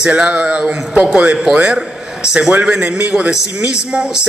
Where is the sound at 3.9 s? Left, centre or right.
Centre.